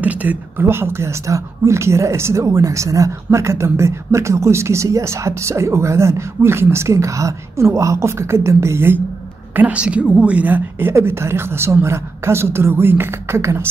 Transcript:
Darteed bal waxaad qiyaastaa wiilkii yaraa ee sida u wanaagsanaa marka dambe markii qoyskiisa iyo asxaabtiisa ay ogaadaan wiilkii maskiinka ahaa inuu ahaa qofka ka dambeeyey ganacsigii ugu weynaa ee abi taariikhda soo mara, kaasoo daroogooyinka ka ganacsa.